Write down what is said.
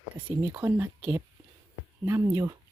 ก็สิมีคนมาเก็บนำอยู่